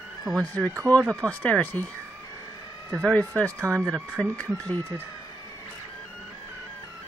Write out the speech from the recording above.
I wanted to record for posterity the very first time that a print completed.